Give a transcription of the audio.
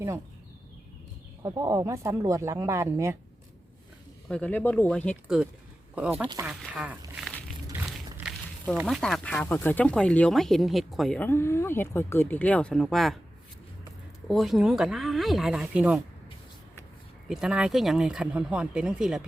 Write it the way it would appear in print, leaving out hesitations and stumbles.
พี่น้อง ข่อยพอออกมาสำรวจหลังบ้านแหม ข่อยก็เลยบ่รู้ว่าเห็ดเกิด ข่อยออกมาตากผ้า ข่อยออกมาตากผ้า ข่อยก็จั่งค่อยเหลียวมาเห็นเห็ดข่อย อ้าว เห็ดข่อยเกิดอีกแล้ว สนุกว่า โอ้ย ยุงก็หลายหลายหลายพี่น้อง เป็นตาหน่ายคือหยังไง คันฮ้อนๆ เป็นจั่งซี้ล่ะ